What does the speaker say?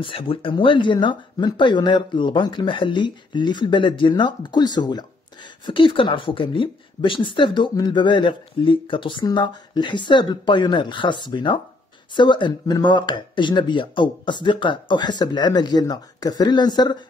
نسحبوا الأموال ديالنا من بايونير للبنك المحلي اللي في البلد ديالنا بكل سهولة. فكيف كنعرفوا كاملين باش نستافدوا من المبالغ اللي كتوصلنا لحساب البايونير الخاص بنا، سواء من مواقع أجنبية أو أصدقاء أو حسب العمل ديالنا ك freelancer.